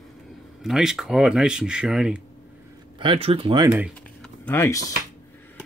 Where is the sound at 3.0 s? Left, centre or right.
Right.